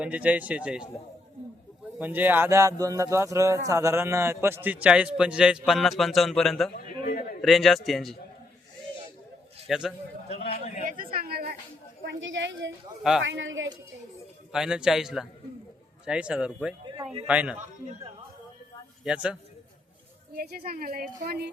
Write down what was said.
45, 46ला. म्हणजे आधा दोन दात वासरं साधारण 35, 40, 45, 50, 55 पर्यंत रेंज असते यांची. याचं? याचं सांगायला 45 आहे. फायनल घ्यायची 40. फायनल 40ला, 40,000 रुपये फायनल. याचं? याचे सांगायला 51 आहे.